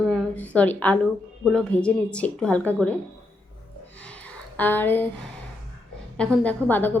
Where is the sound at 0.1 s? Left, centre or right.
Centre.